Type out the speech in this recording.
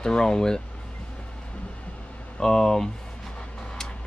Wrong with it.